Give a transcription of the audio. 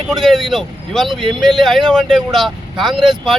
నాయకుడిగా ఎదిగినావు. ఇవాళ నువ్వు ఎమ్మెల్యే అయినావంటే కూడా కాంగ్రెస్ పార్టీ.